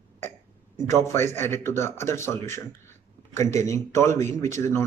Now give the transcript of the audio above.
dropwise added to the other solution containing toluene, which is a